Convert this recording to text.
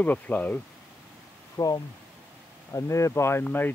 Overflow from a nearby major.